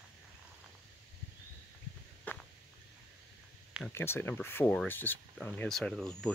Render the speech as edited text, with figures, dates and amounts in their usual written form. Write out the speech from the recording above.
Now, campsite number 4 is just on the other side of those bushes.